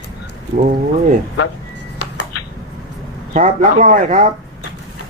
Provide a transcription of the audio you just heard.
โอ้ย ครับหลักร้อยครับ